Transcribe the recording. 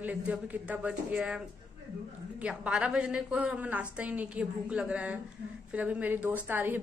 लेती हूँ। अभी कितना बज गया है, क्या 12 बजने को, हम नाश्ता ही नहीं किए, भूख लग रहा है। फिर अभी मेरी दोस्त आ रही है।